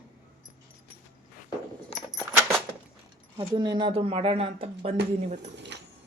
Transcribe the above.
ಅದನ್ನೇನಾದರೂ ಮಾಡೋಣ ಅಂತ ಬಂದಿದ್ದೀನಿ ಇವತ್ತು.